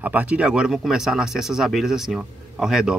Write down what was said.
A partir de agora vão começar a nascer essas abelhas assim, ó, ao redor.